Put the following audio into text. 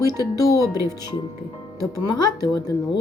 Робити добрі вчинки, допомагати один.